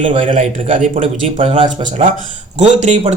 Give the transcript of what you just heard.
Viral ஆகிட்டு இருக்கு. அதே போல் விஜய் பிறந்தநாள் ஸ்பெஷலாக கோ திரைப்படத்தில்.